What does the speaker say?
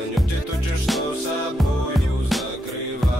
Те тучи, что собою закрывают.